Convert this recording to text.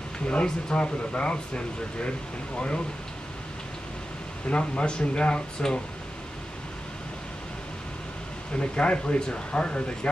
At least the top of the valve stems are good and oiled. They're not mushroomed out, so. And the guide plates are hard, or the